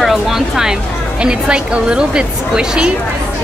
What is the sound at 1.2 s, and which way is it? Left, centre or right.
A woman's voice, centre.